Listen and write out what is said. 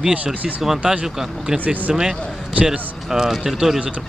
Більше російська вантажівка, окрім цих семи, через територію Закарпаття.